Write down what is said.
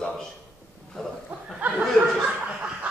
Završi. Da. Uvijek.